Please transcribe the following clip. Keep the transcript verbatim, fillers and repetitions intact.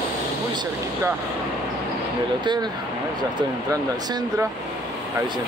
Muy cerquita del hotel, ya estoy entrando al centro. Ahí se